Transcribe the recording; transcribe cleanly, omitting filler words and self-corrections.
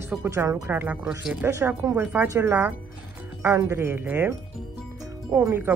Făcut ce am lucrat la croșetă și acum voi face la andrele o mică.